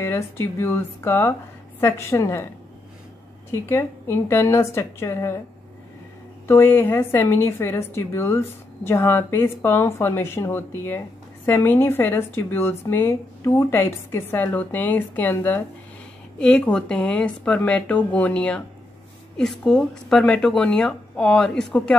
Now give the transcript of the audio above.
Tubules का section है, ठीक है, इंटरनल स्ट्रक्चर है। तो ये है सेमिनिफेरस ट्यूब्यूल्स जहाँ पे स्पर्म फॉर्मेशन होती है। सेमिनिफेरस ट्यूब्यूल्स में टू टाइप्स के सेल होते हैं इसके अंदर। एक होते हैं स्पर्मेटोगोनिया, इसको स्पर्मेटोगोनिया और इसको क्या